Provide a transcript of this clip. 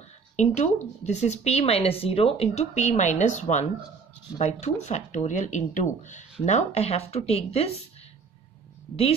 into, this is p minus 0 into p minus 1 by 2 factorial into. Now I have to take these